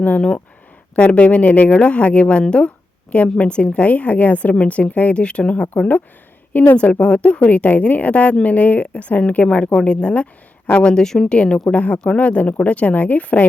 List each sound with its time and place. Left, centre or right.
0.9 s a woman's voice: left
7.0 s a woman's voice: left
11.3 s a woman's voice: left